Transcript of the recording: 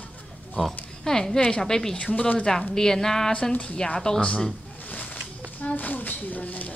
哦。哎，对，小 baby 全部都是这样，脸啊、身体啊都是。它肚脐的那个。